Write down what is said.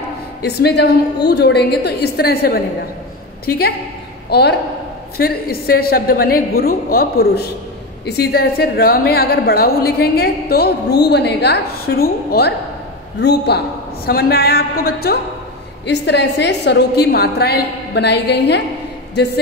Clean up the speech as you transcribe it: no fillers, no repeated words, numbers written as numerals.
इसमें जब हम ऊ जोड़ेंगे तो इस तरह से बनेगा, ठीक है। और फिर इससे शब्द बने गुरु और पुरुष। इसी तरह से र में अगर बड़ा ऊ लिखेंगे तो रू बनेगा, शुरू और रूपा। समझ में आया आपको बच्चों? इस तरह से स्वरों की मात्राएं बनाई गई हैं, जिससे।